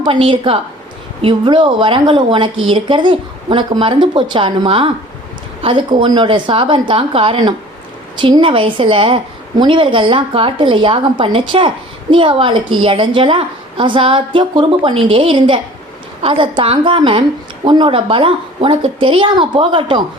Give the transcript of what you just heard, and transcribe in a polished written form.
பண்ணியிருக்கா. இவ்வளோ வரங்களும் உனக்கு இருக்கிறது உனக்கு மறந்து போச்சானுமா? அதுக்கு உன்னோட சாபந்தான் காரணம். சின்ன வயசில் முனிவர்கள்லாம் காட்டில் யாகம் பண்ணச்ச நீ அவளுக்கு இடைஞ்சலா அசாத்திய குறும்பு பண்ணிகிட்டே இருந்த. அதை தாங்காம உன்னோட பலம் உனக்கு தெரியாமல் போகட்டும்.